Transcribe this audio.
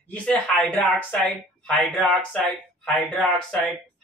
जिसे hydroxide, hydroxide, hydroxide.